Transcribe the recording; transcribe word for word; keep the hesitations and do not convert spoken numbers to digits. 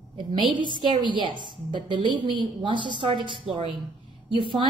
It may be scary, yes, but believe me, once you start exploring, you find